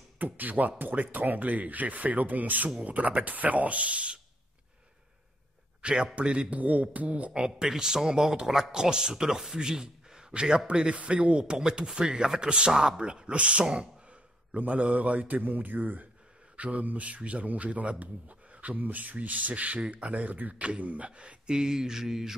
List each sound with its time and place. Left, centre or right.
0.2 s a man's voice: right
5.8 s a sound: right
6.1 s speech: right
6.6 s a man's voice: right
7.3 s a man's voice: centre; by 16.1 s right
16.5 s a man's voice: right
21.5 s speech: centre